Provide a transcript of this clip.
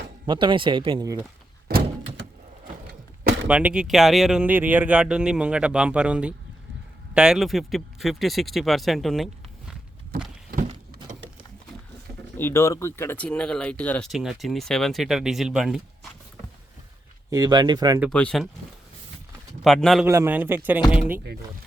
మొత్తం వేసి అయిపోయింది వీడియో. బండికి క్యారియర్ ఉంది, రియర్ గార్డ్ ఉంది, ముంగట బంపర్ ఉంది. టైర్లు 50-60% ఉన్నాయి. ఈ డోర్కు ఇక్కడ చిన్నగా లైట్గా రస్టింగ్ వచ్చింది. 7 సీటర్ డీజిల్ బండి ఇది. బండి ఫ్రంట్ పొజిషన్. 14లో మ్యానుఫ్యాక్చరింగ్ అయింది.